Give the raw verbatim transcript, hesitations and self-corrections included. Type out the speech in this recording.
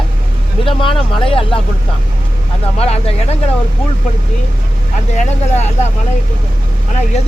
மிதமான மழையை அல்லாஹ் கொடுத்தான். அந்த மழை அந்த இடங்களை ஒரு கூழ்படுத்தி அந்த இடங்களை அல்லாஹ் மழையை கொடுத்தான். ஆனால் எது